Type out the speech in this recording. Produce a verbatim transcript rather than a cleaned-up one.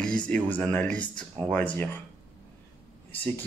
Et aux analystes, on va dire. Ce qui